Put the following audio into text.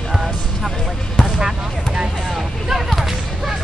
Have it like attached. Yeah, I know.